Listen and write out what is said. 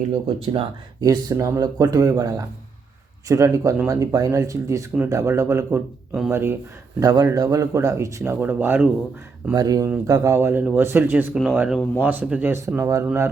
నీలోకి వచ్చిన యేసునామములో కొట్టివేయబడాల. చూడండి, కొంతమంది ఫైనాన్షియల్ తీసుకుని డబల్ డబల్ మరి డబల్ డబల్ కూడా ఇచ్చినా కూడా వారు మరి ఇంకా కావాలని వసూలు చేసుకున్న వారు, మోసం చేస్తున్న వారు ఉన్నారు.